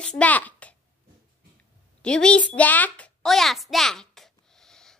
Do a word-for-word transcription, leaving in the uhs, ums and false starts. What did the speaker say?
Snack. Do you mean snack? Oh yeah, snack.